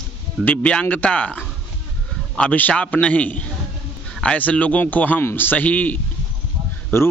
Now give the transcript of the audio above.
दिव्यांगता अभिशाप नहीं, ऐसे लोगों को हम सही रूप।